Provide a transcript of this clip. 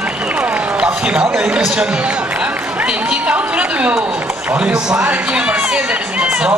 Tá afinada aí, Cristiano? Tem que estar à altura do meu par aqui, meu parceiro de apresentação.